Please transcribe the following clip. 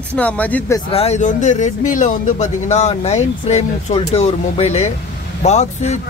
நான் மஜித் பேசுகிறேன். இது வந்து ரெட்மியில் வந்து பார்த்தீங்கன்னா 9 ஃப்ரேம் சொல்லிட்டு ஒரு மொபைலு பாக்ஸு.